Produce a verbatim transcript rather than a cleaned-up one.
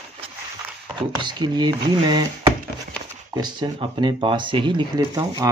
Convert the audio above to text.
तो इसके लिए भी मैं क्वेश्चन अपने पास से ही लिख लेता हूँ।